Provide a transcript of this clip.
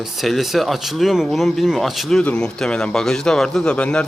Selesi açılıyor mu bunun bilmiyorum. Açılıyordur muhtemelen. Bagajı da vardı da ben nerede